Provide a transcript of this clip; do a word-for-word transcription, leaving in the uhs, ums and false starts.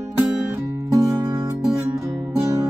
(no speech)